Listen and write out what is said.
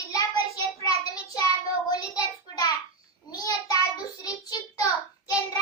जिल्हा परिषद प्राथमिक शाळा भोगोली तर्फकुडाळ. मी आता दुसरीत शिकतो. केंद्र.